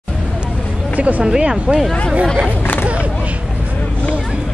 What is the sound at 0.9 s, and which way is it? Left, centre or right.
Speech, right.